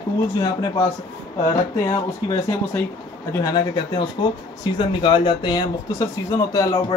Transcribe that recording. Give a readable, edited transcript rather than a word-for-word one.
Tools जो है अपने पास रखते हैं, उसकी वजह से वो सही जो है ना क्या कहते हैं उसको सीज़न निकाल जाते हैं। मुख्तसर सीज़न होता है लव।